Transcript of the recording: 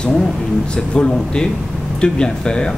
Ils ont cette volonté de bien faire.